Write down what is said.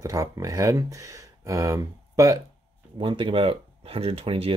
The top of my head. But one thing about 120